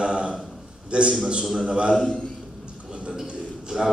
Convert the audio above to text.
Décima Zona Naval, comandante Bravo.